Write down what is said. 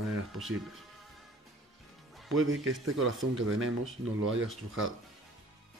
Maneras posibles. Puede que este corazón que tenemos nos lo haya estrujado.